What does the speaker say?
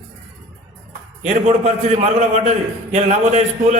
Airport పరిస్థితి మరుగున పడ్డది. ఇలా నవోదయ స్కూల్.